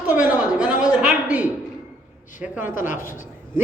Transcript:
বেনামাজি, বেনামাজির হাড্ডি, সেখানে তার আফসোস নেই।